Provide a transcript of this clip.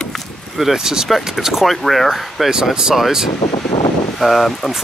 But I suspect it's quite rare based on its size.